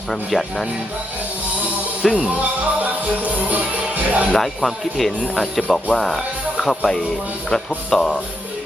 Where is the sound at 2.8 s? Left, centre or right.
Right.